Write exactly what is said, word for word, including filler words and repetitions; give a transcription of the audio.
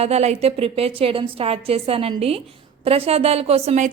ప్రసాదాలు అయితే ప్రిపేర్ చేయడం స్టార్ట్ చేశానండి. ప్రసాదాల కోసం అయితే.